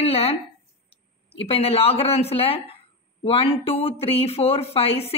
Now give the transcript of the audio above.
இல்லை, இப்போ இந்த லாகரதம்ஸில் 1 2 3 4 5.